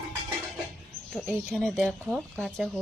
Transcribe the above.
তো এইখানে দেখো কাঁচা।